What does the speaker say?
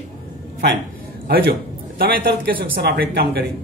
Fine. હવે જો તમે તરત કહેશો કે સર, આપણે એક કામ કરી.